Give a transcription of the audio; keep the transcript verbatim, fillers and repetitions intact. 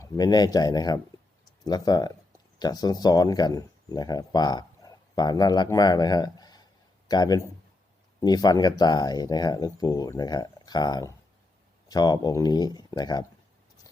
ไม่แน่ใจนะครับ แล้วก็ จะซ้อนๆกันนะครับปากปากน่ารักมากนะฮะ กลายเป็น มีฟันกระต่ายนะฮะหลวงปู่นะฮะคาง ชอบองค์นี้นะครับ